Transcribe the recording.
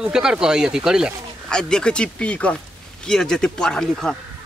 केकर कहै अथी करै ले? आइ देखै छी पी कऽ के जेतै पढ़ल लिखल।